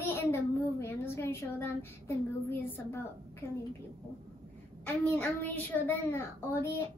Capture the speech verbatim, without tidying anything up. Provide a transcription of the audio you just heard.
In the movie, I'm just gonna show them the movie is about killing people. I mean, I'm gonna show them the audio.